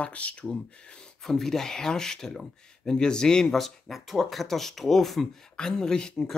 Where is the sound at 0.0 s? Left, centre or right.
Left.